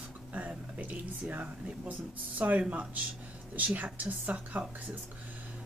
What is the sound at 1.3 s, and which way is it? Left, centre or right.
Speech, right.